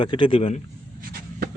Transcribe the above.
কেটে দিবেন।